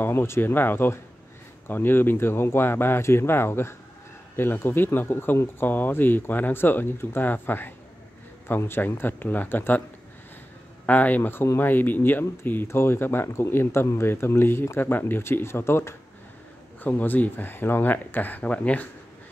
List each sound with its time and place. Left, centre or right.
0.0 s speech: left
10.9 s speech: centre